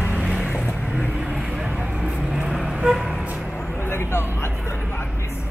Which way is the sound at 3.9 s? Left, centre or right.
Left.